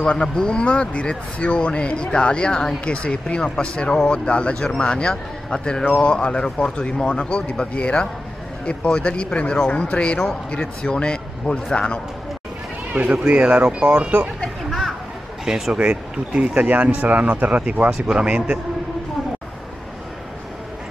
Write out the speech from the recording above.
Varna Boom, direzione Italia, anche se prima passerò dalla Germania, atterrerò all'aeroporto di Monaco, di Baviera, e poi da lì prenderò un treno direzione Bolzano. Questo qui è l'aeroporto, penso che tutti gli italiani saranno atterrati qua sicuramente.